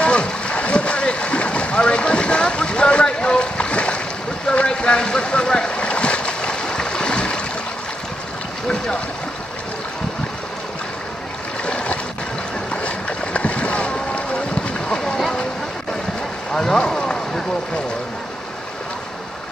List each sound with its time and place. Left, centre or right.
0.0 s boat: left
11.6 s stream: left
12.7 s boat: left
15.0 s a sound: centre
16.5 s vehicle: centre